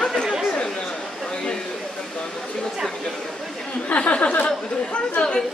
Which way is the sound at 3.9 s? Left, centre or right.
Left.